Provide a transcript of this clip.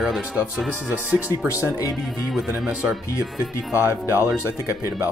Other stuff. So this is a 60% ABV with an MSRP of $55. I think I paid about